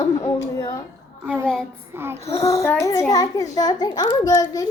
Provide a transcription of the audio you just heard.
Oluyor. Evet. Herkes dört renk. Evet, herkes dört renk ama gözleri